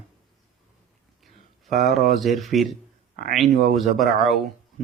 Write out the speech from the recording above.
ফা র জের ফির, আইন ওয়াও জবর আও।